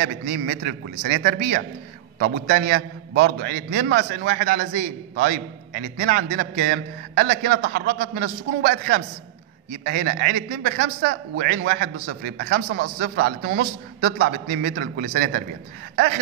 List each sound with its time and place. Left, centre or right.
0.0 s a man's voice: right